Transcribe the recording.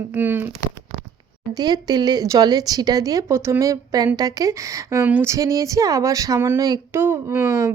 দিয়ে তেলে জলের ছিটা দিয়ে প্রথমে প্যানটাকে মুছে নিয়েছি। আবার সামান্য একটু।